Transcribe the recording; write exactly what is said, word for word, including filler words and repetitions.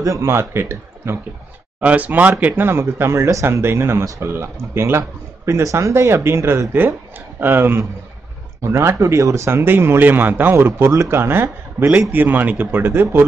Market. Okay, மார்க்கெட்னா நமக்கு தமிழில் சந்தைன்னு நம்ம சொல்லலாம். ஓகேங்களா? இப்போ இந்த சந்தை அப்படின்றதுக்கு ஒரு நாட்டுடைய ஒரு சந்தை மூலியமாக தான் ஒரு பொருளுக்கான விலை தீர்மானிக்கப்படுது. பொருள்.